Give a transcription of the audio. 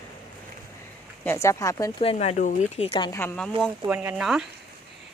เดี๋ยวจะพาเพื่อนๆมาดูวิธีการทำมะม่วงกวนกันเนาะ